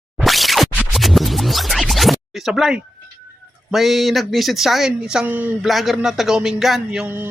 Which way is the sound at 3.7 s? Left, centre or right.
Centre.